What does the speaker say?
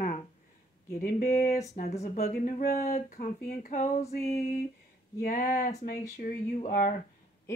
Get in bed, snug as a bug in the rug, comfy and cozy. Yes, make sure you are.